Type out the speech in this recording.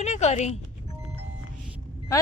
ને કરી.